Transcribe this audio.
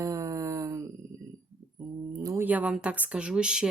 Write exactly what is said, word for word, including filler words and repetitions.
Ну, я вам так скажу ще.